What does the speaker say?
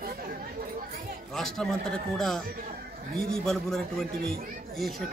రాష్ట్రమంతటా కూడా వీధి బల్బులు అనేటువంటివి వేసే.